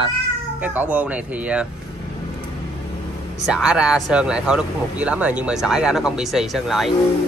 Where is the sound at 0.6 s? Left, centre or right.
Centre.